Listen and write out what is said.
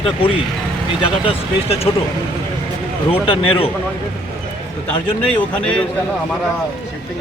করি, এই জায়গাটা স্পেসটা ছোট, রোডটা নেরো, তো তার জন্যই ওখানে। हमारा।